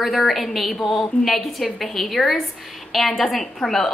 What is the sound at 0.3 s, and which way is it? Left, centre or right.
A woman's voice, centre.